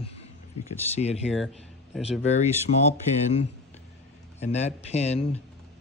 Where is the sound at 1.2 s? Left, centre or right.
Centre.